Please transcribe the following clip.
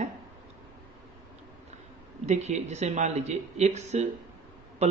देखिए, जैसे मान लीजिए x।